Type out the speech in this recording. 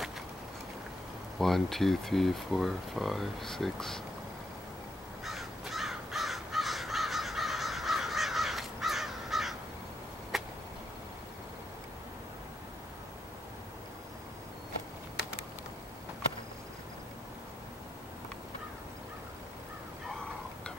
1, 2, 3, 4, 5, 6.